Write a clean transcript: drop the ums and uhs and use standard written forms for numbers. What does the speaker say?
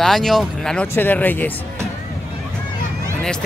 Año, en la Noche de Reyes, en este